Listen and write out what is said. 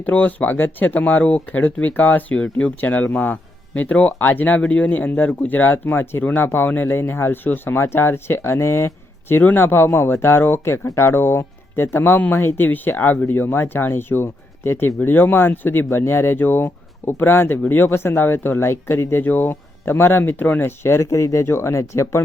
મિત્રો, સ્વાગત છે તમારું ખેડૂત વિકાસ યુટ્યુબ ચેનલમાં. મિત્રો, આજના વિડીયોની અંદર ગુજરાતમાં જીરુના ભાવને લઈને હાલ શું સમાચાર છે અને જીરુના ભાવમાં વધારો કે ઘટાડો, તે તમામ માહિતી વિશે આ વિડીયોમાં જાણીશું. તેથી વિડીયોમાં અંત સુધી બન્યા રહેજો. ઉપરાંત વિડીયો પસંદ આવે તો લાઇક કરી દેજો, તમારા મિત્રોને શેર કરી દેજો અને જે પણ